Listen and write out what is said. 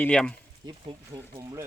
เหลี่ยม ยิบหุมเลย